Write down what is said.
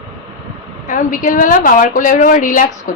এখন বিকেলবেলা বাবার কোলে আবার রিল্যাক্স করছে।